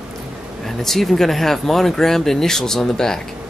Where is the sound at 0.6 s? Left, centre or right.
Centre.